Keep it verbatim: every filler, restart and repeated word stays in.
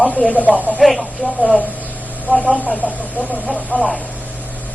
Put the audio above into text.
ก็คือจะบอกประเภทของเชื้อเพลิง ว่าต้องการสัดส่วนเชื้อเพลิงเท่ากับเท่าไหร่